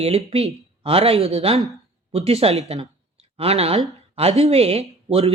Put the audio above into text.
எழுப்பி ஆராய்வதுதான் புத்திசாலித்தனம். ஆனால் அதுவே ஒரு.